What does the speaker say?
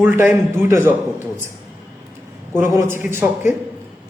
Full time দুইটা job করতে হচ্ছে কোনো কোনো চিকিৎসককে।